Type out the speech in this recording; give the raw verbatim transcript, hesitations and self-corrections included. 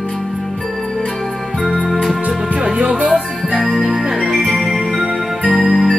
ちょっと今日は量が多すぎて飽きてきたな。